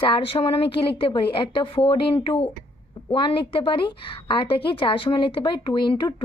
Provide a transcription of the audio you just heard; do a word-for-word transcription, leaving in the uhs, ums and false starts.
চার সমান আমি কি লিখতে পারি? একটা four into one লিখতে পারি, আর একটা কি চার সমান লিখতে পারি two into two.